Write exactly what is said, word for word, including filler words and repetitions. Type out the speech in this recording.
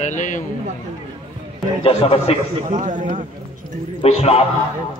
Jersey number six Vishwanath.